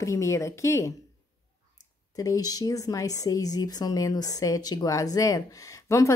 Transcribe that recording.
Primeira aqui, 3x mais 6y menos 7 igual a 0. Vamos